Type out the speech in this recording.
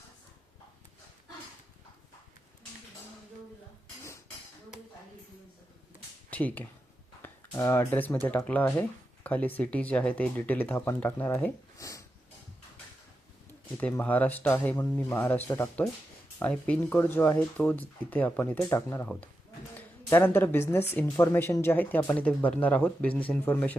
ठीक आहे, ॲड्रेसमध्ये टाकला आहे. खाली सिटी जे आहे ते डिटेल इथं आपण टाकणार आहे. इथे महाराष्ट्र आहे म्हणून मी महाराष्ट्र टाकतोय आणि पिनकोड जो आहे तो इथे आपण इथे टाकणार आहोत. त्यानंतर बिझनेस इन्फॉर्मेशन जे आहे ते आपण इथे भरणार आहोत. Business information.